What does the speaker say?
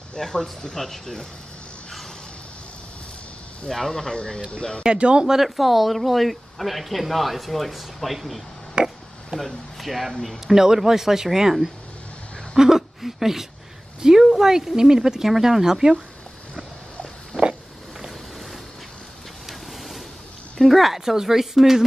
It hurts to touch too. Yeah, I don't know how we're going to get this out. Yeah, don't let it fall. It'll probably... I mean, I can't not. It's going to spike me. It's going to jab me. No, it'll probably slice your hand. Do you need me to put the camera down and help you? Congrats, that was very smooth.